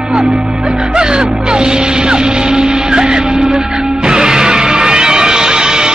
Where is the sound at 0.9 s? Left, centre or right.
Right.